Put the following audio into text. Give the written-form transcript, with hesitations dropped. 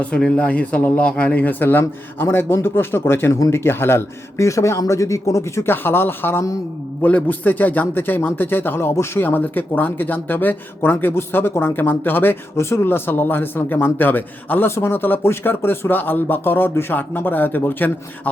রাসূলুল্লাহি সাল্লাল্লাহু আলাইহি ওয়াসাল্লাম। আমার এক বন্ধু প্রশ্ন করেছেন, হুন্ডি কি হালাল? প্রিয় সবাই, আমরা যদি কোনো কিছুকে হালাল হারাম বলে বুঝতে চাই, জানতে চাই, মানতে চাই, তাহলে অবশ্যই আমাদেরকে কোরআনকে জানতে হবে, কোরআনকে বুঝতে হবে, কোরআনকে মানতে হবে, রসুলুল্লাহ সাল্লাল্লাহু আলাইহি সাল্লামকে মানতে হবে। আল্লাহ সুবহানাহু ওয়া তাআলা পরিষ্কার করে সূরা আল বাকারার 208 নম্বর আয়াতে বলছেন,